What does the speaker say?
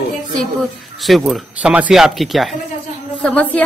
शिवपुर। शिवपुर। समस्या आपकी क्या है? समस्या।